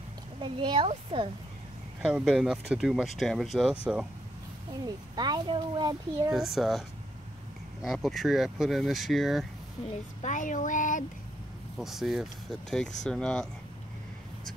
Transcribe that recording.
But they also haven't been enough to do much damage though, so. And the spider web here. This apple tree I put in this year. And the spider web. We'll see if it takes or not. It's